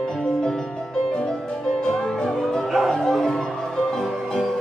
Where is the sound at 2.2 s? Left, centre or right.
Centre.